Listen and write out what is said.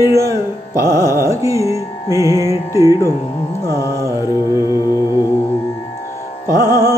പാകി മീട്ടിടും ആരോ.